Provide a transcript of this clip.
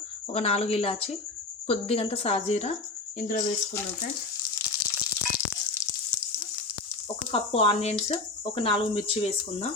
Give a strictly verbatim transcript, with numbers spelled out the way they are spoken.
ఒక నాలుగు ఇలాచి, కొద్దిగంత సాజీరా ఇందులో వేసుకుందాం ఫ్రెండ్స్. ఒక కప్పు ఆనియన్స్, ఒక నాలుగు మిర్చి వేసుకుందాం.